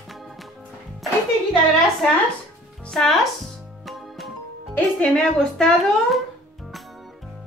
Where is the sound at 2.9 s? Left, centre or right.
Centre.